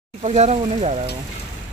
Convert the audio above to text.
दीपक जा रहा है, वो नहीं जा रहा है वो।